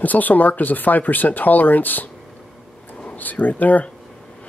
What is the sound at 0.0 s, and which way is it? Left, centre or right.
Speech, left.